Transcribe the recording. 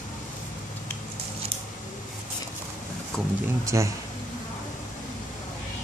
គុំយើងចេះ។